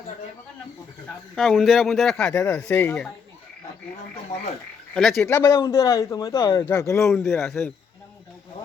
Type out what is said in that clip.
આ ઉંદેરા બુંદેરા ખાધા તો હશે યાર. એટલે કેટલા બધા ઉંદેરા આવી તો મેં તો ઢગલો ઉંદેરા છે.